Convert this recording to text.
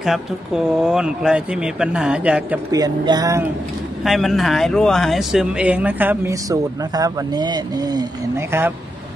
ครับทุกคนใครที่มีปัญหาอยากจะเปลี่ยนยางให้มันหายรั่วหายซึมเองนะครับ มีสูตรนะครับ วันนี้นี่เห็นไหมครับ